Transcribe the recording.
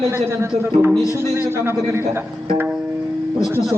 नंतर तो नेसू द्यायचं काम करेल का? प्रश्न.